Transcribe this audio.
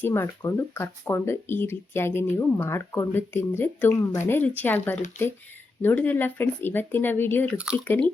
ಮಾಡಿಕೊಂಡು ಕರ್ಕೊಂಡು ಈ ರೀತಿಯಾಗಿ ನೀವು ಮಾಡಿಕೊಂಡು ತಿಂದರೆ ತುಂಬಾ ರುಚಿಯಾಗಿ ಬರುತ್ತೆ. ನೋಡಿದ್ರಲ್ಲ ಫ್ರೆಂಡ್ಸ್, ಇವತ್ತಿನ ವಿಡಿಯೋ ರೊಟ್ಟಿ ಕನಿ.